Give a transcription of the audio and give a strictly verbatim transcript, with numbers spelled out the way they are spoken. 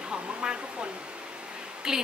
หอมมากๆทุกคน กลิ่น